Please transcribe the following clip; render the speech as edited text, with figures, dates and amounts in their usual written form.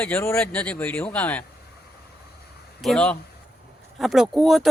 જરૂર જ નથી પડી. શું કામ હે? બોલો. આપણો કૂવો તો.